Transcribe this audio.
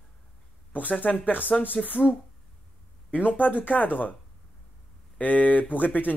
Pour certaines personnes, c'est flou. Ils n'ont pas de cadre. Et pour répéter une